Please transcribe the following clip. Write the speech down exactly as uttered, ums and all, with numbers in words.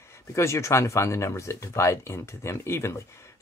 because you're trying to find the numbers that divide into them evenly.